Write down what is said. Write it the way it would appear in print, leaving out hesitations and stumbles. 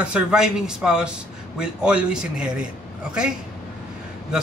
Surviving spouse will always inherit. Okay? The